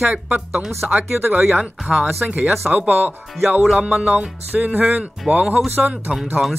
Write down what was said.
劇《不懂撒嬌的女人》下星期一首播，由林文龍、孫軒、王浩信同唐。